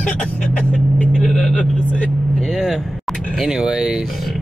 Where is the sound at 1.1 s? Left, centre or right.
Centre.